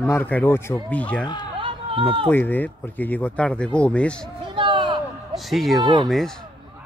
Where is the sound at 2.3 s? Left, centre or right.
Centre.